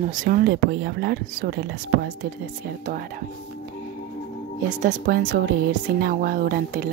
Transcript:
Continuación les voy a hablar sobre las poas del desierto árabe. Estas pueden sobrevivir sin agua durante